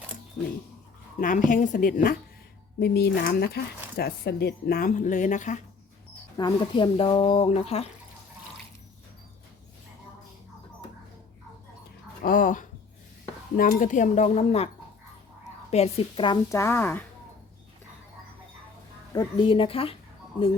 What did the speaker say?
นี่ น้ำแห้งสนิทนะ ไม่มีน้ำนะคะ จะสะเด็ดน้ำเลยนะคะ น้ำกระเทียมดองนะคะ อ๋อ น้ำกระเทียมดองน้ำหนัก 80 กรัมจ้า รสดีนะคะ 1